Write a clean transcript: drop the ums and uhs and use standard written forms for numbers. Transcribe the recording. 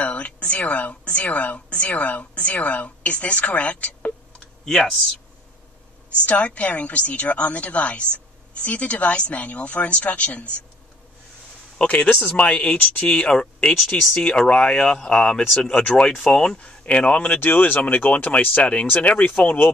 Code 0000. Is this correct? Yes. Start pairing procedure on the device. See the device manual for instructions. Okay, this is my HTC Ariya. It's a Droid phone, and all I'm going to do is I'm going to go into my settings, and every phone will